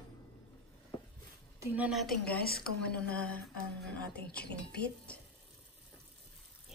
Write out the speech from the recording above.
Tingnan natin guys kung ano na ang ating chicken feet.